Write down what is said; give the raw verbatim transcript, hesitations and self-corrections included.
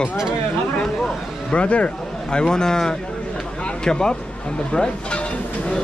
Brother, I wanna kebab on the bread.